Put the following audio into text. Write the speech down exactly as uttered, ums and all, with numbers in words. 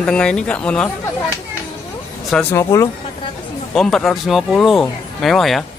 Tengah ini Kak, mohon maaf. seratus lima puluh? Oh, empat ratus lima puluh. Mewah ya.